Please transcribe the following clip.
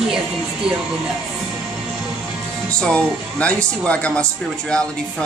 He has instilled in us. So now you see where I got my spirituality from.